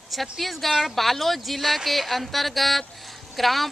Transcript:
छत्तीसगढ़ बालोद जिला के अंतर्गत ग्राम।